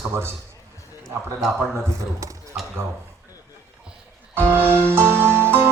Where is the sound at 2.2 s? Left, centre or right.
Right.